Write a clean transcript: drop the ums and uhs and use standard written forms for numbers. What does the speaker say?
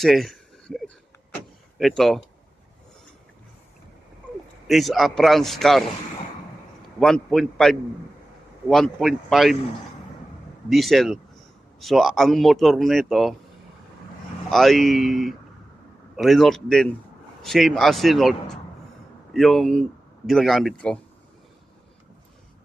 Kasi ito is a France car, 1.5 1.5 diesel. So ang motor nito ay Renault din. Same as Renault yung ginagamit ko.